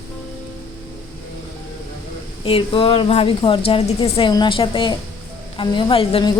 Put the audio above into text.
এরপর ভাবি ঘর ঝাড় দিতেছে, ওনার সাথে আমিও ফাইজলামি।